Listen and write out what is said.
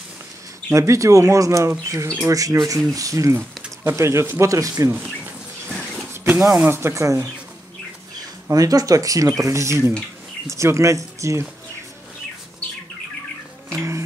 Набить его можно очень-очень сильно. Опять вот смотрим спину. Спина у нас такая. Она не то что так сильно прорезинена. Такие вот мягкие.